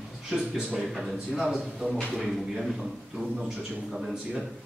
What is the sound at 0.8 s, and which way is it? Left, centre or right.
Speech, centre.